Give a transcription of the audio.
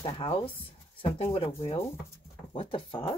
The house? Something with a will? What the fuck?